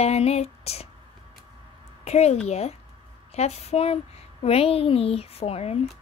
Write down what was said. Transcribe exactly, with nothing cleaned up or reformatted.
Banette, Kirlia, Cat form, Rainy form.